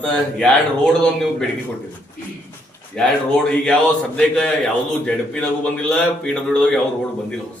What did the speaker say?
ಎರಡು ರೋಡ್ ಒಂದು ನೀವು ಬೇಡಿಕೆ ಕೊಟ್ಟಿರಿ. ಎರಡು ರೋಡ್ ಈಗ ಯಾವ ಸದ್ಯಕ್ಕೆ ಯಾವುದು ZPದಾಗೂ ಬಂದಿಲ್ಲ, PWದಾಗ ಯಾವ ರೋಡ್ ಬಂದಿಲ್ಲ. ಹೊಸ.